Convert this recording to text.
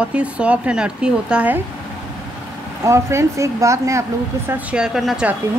बहुत ही soft and अर्थी होता है। और फ्रेंड्स, एक बात मैं आप लोगों के साथ शेयर करना चाहती हूँ।